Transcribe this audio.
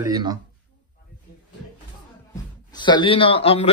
سالينا سالينا أمر.